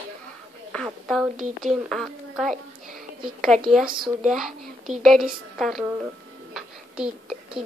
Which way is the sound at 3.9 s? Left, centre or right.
Centre.